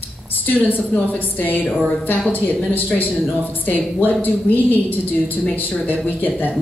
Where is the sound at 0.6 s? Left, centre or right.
Left.